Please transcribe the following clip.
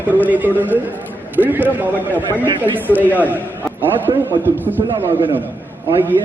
தொடர்ந்து விழுப்புரம் மாவட்ட பள்ளி கல்வித்துறையால் ஆட்டோ மற்றும் சுற்றுலா வாகனம் ஆகிய.